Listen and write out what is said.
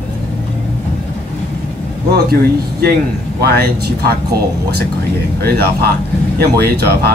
嗰個叫英 YNG 拍歌，我識佢嘅，佢就拍，因為冇嘢做就拍。